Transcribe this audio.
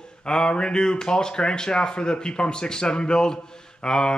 We're gonna do polished crankshaft for the P-Pump 6.7 build.